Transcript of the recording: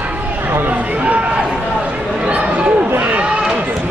Ale.